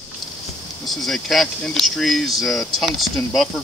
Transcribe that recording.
This is a CAC Industries tungsten buffer.